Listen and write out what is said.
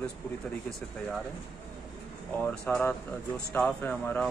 Police पूरी तरीके से तैयार है और सारा जो स्टाफ है हमारा।